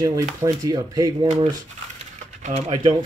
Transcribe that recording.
Plenty of peg warmers. I don't